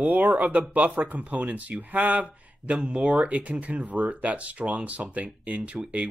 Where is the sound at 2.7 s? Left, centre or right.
Right.